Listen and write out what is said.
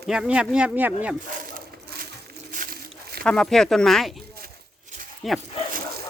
เงียบเงียบเงียบเงียบเงียบ เข้ามาเพี้ยวต้นไม้ เงียบ